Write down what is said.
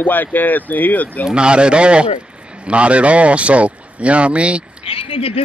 Whack ass in here, Joe. Not at all. Not at all. So, you know what I mean? Any nigga.